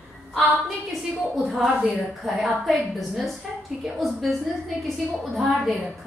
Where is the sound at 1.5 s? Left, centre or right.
Centre.